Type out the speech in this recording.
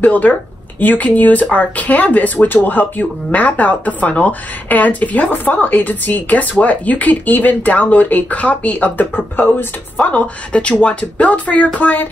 Builder. You can use our Canvas, which will help you map out the funnel. And if you have a funnel agency, guess what? You could even download a copy of the proposed funnel that you want to build for your client.